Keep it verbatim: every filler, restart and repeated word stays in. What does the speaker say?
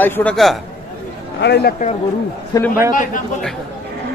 আড়াইশো টাকা। আড়াই লাখ টাকার গরু সেলিম ভাই।